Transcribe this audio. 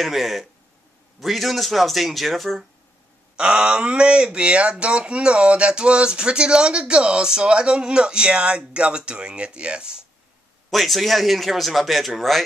Wait a minute. Were you doing this when I was dating Jennifer? Maybe. I don't know. That was pretty long ago, so I don't know. Yeah, I was doing it, yes. Wait, so you had hidden cameras in my bedroom, right?